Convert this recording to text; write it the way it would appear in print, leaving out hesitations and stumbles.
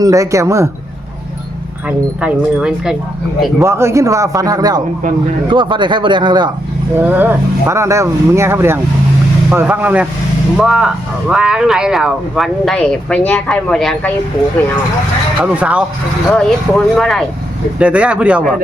ได้แก้มือ คันใกล้มือมันก็ บอกเคยกินว่าฝันหักแล้ว ตัวฝันได้ไข่มดแดงหักแล้ว เออ ฝันว่าได้มึงแง่ไข่มดแดงพอไปฟังแล้วเนี่ย บ่วางไหนแล้ววันได้ไปแย่ไข่มดแดงก็อีปูก็ยัง เอาลูกสาว เอออีปูมันบ่ได้ ได้แต่ยายผู้เดียวบ่